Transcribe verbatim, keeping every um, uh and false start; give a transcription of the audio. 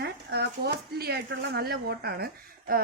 Costly ആയിട്ടുള്ള നല്ല പോട്ടാണ്.